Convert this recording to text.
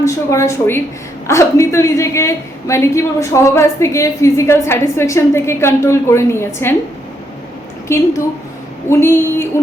করা শরীর, আপনি তো নিজেকে মানে কি বলবো সহবাস থেকে, ফিজিক্যাল স্যাটিসফ্যাকশন থেকে কন্ট্রোল করে নিয়েছেন, কিন্তু উনি